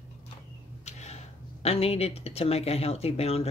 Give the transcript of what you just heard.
I needed to make a healthy boundary.